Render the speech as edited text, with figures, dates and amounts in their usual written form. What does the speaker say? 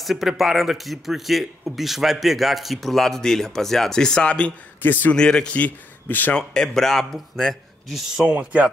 Se preparando aqui, porque o bicho vai pegar aqui pro lado dele, rapaziada. Vocês sabem que esse Uneiro aqui, bichão, é brabo, né? De som aqui.